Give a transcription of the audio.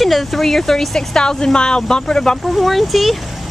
To the 3-year, 36,000 mile bumper-to-bumper warranty.